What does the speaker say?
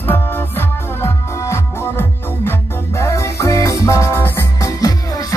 我们永远的 Merry Christmas。